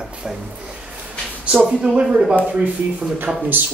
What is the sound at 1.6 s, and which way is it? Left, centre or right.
A man's voice, right.